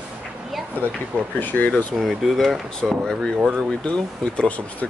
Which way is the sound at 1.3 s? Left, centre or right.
Left.